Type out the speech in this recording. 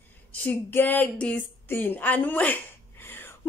She get this thing, and when.